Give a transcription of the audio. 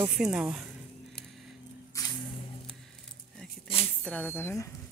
É o final, ó. Aqui tem a estrada, tá vendo?